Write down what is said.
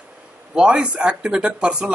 Voice activated personal.